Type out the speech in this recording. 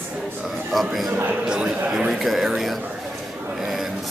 Up in the Eureka area, and